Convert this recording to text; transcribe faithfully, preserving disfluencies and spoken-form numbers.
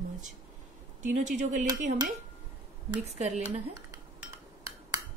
तीनों चीजों को लेके हमें मिक्स कर लेना है।